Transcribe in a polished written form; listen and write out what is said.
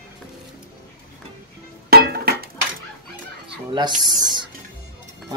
So last.